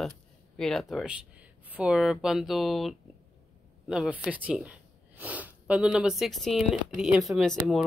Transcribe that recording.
Great Outdoors for bundle number 15. Bundle number 16, the infamous Immortal.